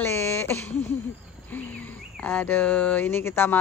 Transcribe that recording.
Aduh, ini kita mau.